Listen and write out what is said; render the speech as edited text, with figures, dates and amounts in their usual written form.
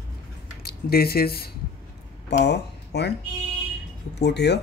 This is power point you put here.